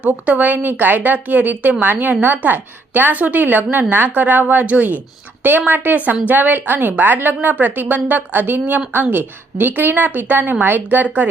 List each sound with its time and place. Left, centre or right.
0.0 s a woman's voice: right